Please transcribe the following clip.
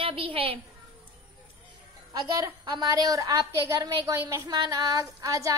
भी है। अगर हमारे और आपके घर में कोई मेहमान आ जाए।